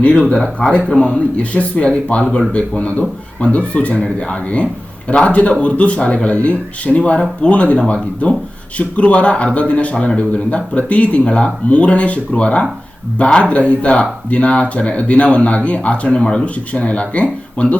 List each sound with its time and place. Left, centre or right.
0.2 s a man's voice: centre
1.4 s speech: left